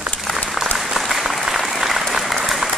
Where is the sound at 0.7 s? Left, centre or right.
Centre.